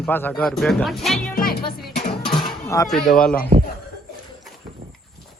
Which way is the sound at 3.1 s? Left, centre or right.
Centre.